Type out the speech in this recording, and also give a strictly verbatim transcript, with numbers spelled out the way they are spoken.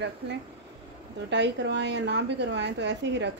रख लें, तो टाई करवाएं या ना भी करवाएं तो ऐसे ही रख।